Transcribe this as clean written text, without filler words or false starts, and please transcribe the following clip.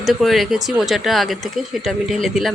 করে রেখেছি মোচাটা আগে থেকে, সেটা আমি ঢেলে দিলাম।